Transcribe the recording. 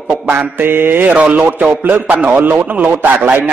ពុកបានទេ។ រលោតចូលភ្លើង ប៉ិនរលោតហ្នឹងលោតតែកន្លែងណា។